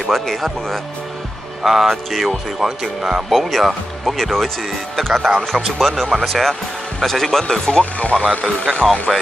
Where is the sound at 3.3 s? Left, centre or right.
Centre.